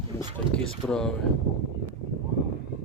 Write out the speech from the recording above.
Ось такі справи.